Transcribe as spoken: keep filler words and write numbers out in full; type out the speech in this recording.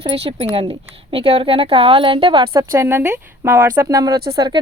Free shipping అండి. మీకు ఎవరికైనా కావాలంటే వాట్సాప్ చేయండి. మా వాట్సాప్ నెంబర్ వచ్చేసరికి.